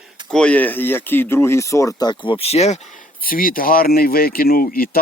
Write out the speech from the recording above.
Кое який другий сорт так взагалі цвіт гарний викинув. І